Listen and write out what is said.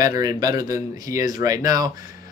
Better and better than he is right now.